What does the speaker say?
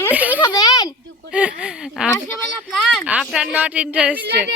তুমি খাবেন? আপনার not interested.